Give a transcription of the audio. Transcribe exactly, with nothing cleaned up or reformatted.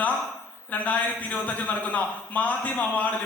രണ്ടായിരത്തി ഇരുപത്തി അഞ്ചിൽ നടക്കുന്ന മാധ്യമ അവാർഡ്.